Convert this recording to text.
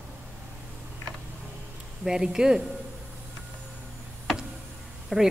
Very good. Read.